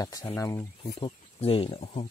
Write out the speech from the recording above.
Sang năm phun thuốc gì nó cũng không.